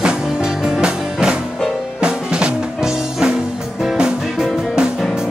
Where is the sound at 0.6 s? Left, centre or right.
Centre.